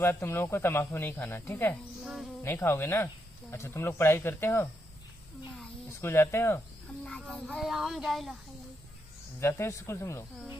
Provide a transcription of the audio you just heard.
बाद तुम लोगों को तम्बाकू नहीं खाना, ठीक है? नहीं खाओगे ना? अच्छा, तुम लोग पढ़ाई करते हो? स्कूल जाते हो? हम जाते हो स्कूल तुम लोग?